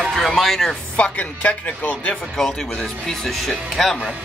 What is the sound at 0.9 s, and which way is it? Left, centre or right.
Speech, left.